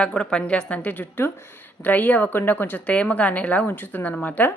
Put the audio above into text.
కూడా పనిచేస్తుంది. అంటే జుట్టు డ్రై అవ్వకుండా కొంచెం తేమగా అనేలా ఉంచుతుందనమాట.